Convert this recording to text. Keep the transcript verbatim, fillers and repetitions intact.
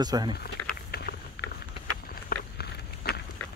This way, honey.